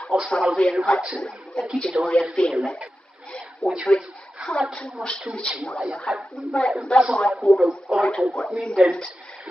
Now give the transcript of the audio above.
Aztán azért, hát egy kicsit azért félnek. Úgyhogy hát most mit csináljak? Hát bezárkódom ajtókat, mindent.